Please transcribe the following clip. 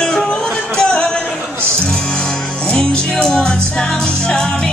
Roll the dice. Things you once found charming.